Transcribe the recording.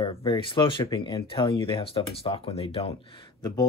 Very slow shipping and telling you they have stuff in stock when they don't. The